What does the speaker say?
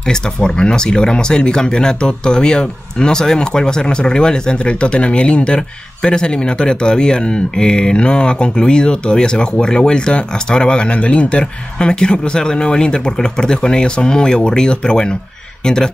Esta forma, ¿no? Si logramos el bicampeonato, todavía no sabemos cuál va a ser nuestro rival, está entre el Tottenham y el Inter, pero esa eliminatoria todavía no ha concluido, todavía se va a jugar la vuelta, hasta ahora va ganando el Inter. No me quiero cruzar de nuevo al Inter porque los partidos con ellos son muy aburridos, pero bueno, mientras